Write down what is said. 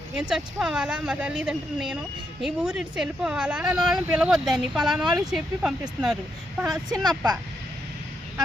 నేను చచ్చిపోవాలా, మా తల్లిదండ్రులు నేను ఈ ఊరిడిచి వెళ్ళిపోవాలా, పలానా వాళ్ళని పిలవద్దని పలానా వాళ్ళకి చెప్పి పంపిస్తున్నారు. చిన్నప్ప.